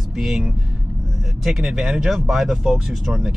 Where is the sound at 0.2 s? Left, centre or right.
Centre.